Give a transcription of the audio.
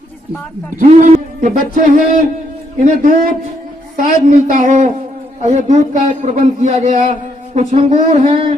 जीवन के बच्चे हैं, इन्हें दूध शायद मिलता हो और ये दूध का एक प्रबंध किया गया। कुछ अंगूर हैं।